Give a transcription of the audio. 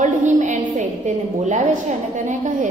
Him and said, તેને બોલાવે છે અને તેને કહે.